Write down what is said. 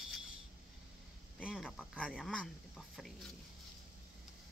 Venga pa' acá, diamante, pa' frío.